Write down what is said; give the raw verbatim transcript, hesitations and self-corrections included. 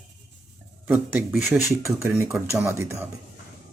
প্রত্যেক বিষয় শিক্ষকের নিকট জমা দিতে হবে।